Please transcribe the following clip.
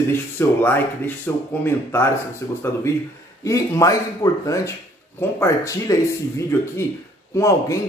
Deixe o seu like, deixe o seu comentário se você gostar do vídeo. E, mais importante, compartilha esse vídeo aqui com alguém.